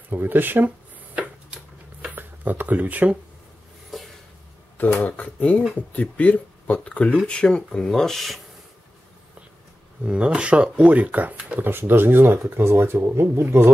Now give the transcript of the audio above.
Вытащим. Отключим. Так, и теперь подключим наша Орика. Потому что даже не знаю, как назвать его. Ну, буду называть.